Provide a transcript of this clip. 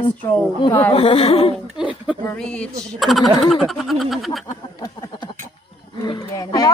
Strong, guys. We're rich.